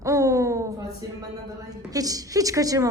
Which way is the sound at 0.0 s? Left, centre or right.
Centre.